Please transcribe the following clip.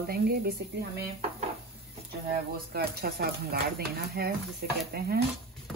देंगे। बेसिकली हमें जो है वो उसका अच्छा सा भंगार देना है, जिसे कहते हैं।